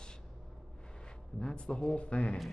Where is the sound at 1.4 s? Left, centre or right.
Left.